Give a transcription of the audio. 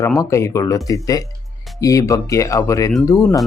ಕ್ರಮ ಕೈಗೊಳ್ಳುತ್ತಿದ್ದೆ. ಈ ಬಗ್ಗೆ ಅವರೆಂದೂ ನನ್ನ.